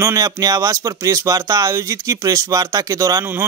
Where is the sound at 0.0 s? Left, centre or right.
Right.